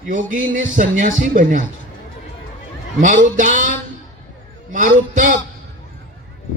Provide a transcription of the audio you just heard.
યોગીને સંન્યાસી બન્યા છે. મારું દાન, મારું તપ.